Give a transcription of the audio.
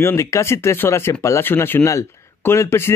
De casi 3 horas en Palacio Nacional con el presidente.